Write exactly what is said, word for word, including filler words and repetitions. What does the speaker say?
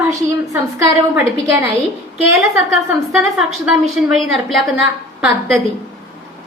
ഭാഷയും സംസ്കാരവും പഠിപ്പിക്കാനായി കേരള സർക്കാർ സംസ്ഥാന സാക്ഷരതാ മിഷൻ വഴി നടപ്പിലാക്കുന്ന പദ്ധതി?